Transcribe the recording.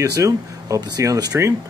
You soon. Hope to see you on the stream.